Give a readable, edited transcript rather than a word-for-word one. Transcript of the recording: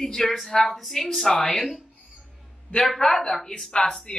Integers have the same sign, their product is positive.